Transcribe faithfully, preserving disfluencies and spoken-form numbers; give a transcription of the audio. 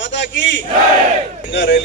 माता की। Rally.